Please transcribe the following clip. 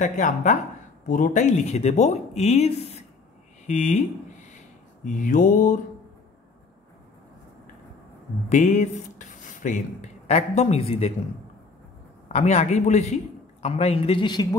এটাকে আমরা পুরোটাই লিখে দেব, is he your best friend. একদম ইজি। দেখুন, আমি আগেই বলেছি আমরা ইংরেজি শিখব।